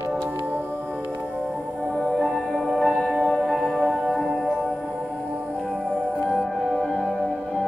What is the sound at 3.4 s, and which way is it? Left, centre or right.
Music, centre.